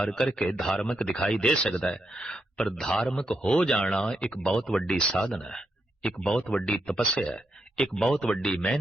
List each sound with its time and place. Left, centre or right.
0.2 s a man's voice: centre